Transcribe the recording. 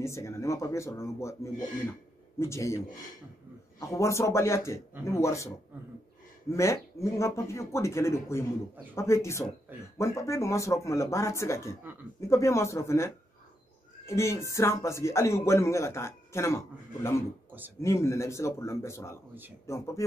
Ni sɛgɛnna, ne ma papiye sɔrɔ, n bɛ bɔ, n bɛ na, n bɛ jɛn yen kɔ. A ko wari sɔrɔbaliya tɛ, ne bɛ wari sɔrɔ, mais n ka papiye ko de kɛlen don ko ye n bolo, papiye tɛ sɔrɔ. Bon, ni papiye dun ma sɔrɔ kuma la, baara tɛ se ka kɛ. Ni papiye ma sɔrɔ fɛnɛ, i bɛ siran, parce que hali i bɛ bɔli min kɛ ka taa kɛnɛma, problème don. N'i minɛna, i bɛ se ka problème bɛɛ sɔrɔ a la. Donc papiye.